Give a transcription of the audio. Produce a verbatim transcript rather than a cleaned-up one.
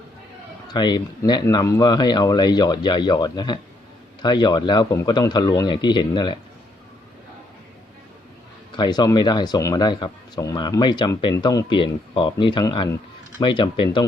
ใครแนะนำว่าให้เอาอะไรหยอดอย่าหยอดนะฮะ ถ้าหยอดแล้วผมก็ต้องทะลวงอย่างที่เห็นนั่นแหละ ใครซ่อมไม่ได้ส่งมาได้ครับ ส่งมาไม่จำเป็นต้องเปลี่ยนขอบนี่ทั้งอัน ไม่จำเป็นต้อง